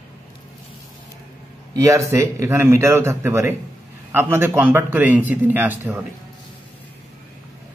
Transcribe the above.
ইয়ার্সে, এখানে মিটারও থাকতে পারে, আপনাদের কনভার্ট করে ইঞ্চিতে নিয়ে আসতে হবে।